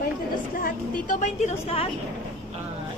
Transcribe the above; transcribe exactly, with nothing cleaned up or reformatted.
twenty-two lahat. Tito, twenty-two lahat? Ah,